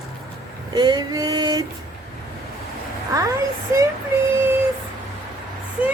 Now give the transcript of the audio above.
Evet. Ay, sürpriz.